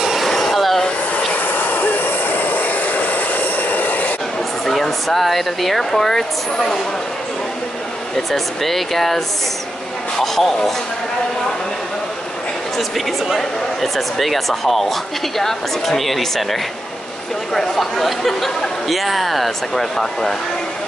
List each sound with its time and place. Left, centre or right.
0.0 s vacuum cleaner: centre
0.3 s vacuum cleaner: centre
1.4 s vehicle: left
4.6 s speech: centre
8.3 s speech: centre
12.7 s speech: centre
17.6 s speech: centre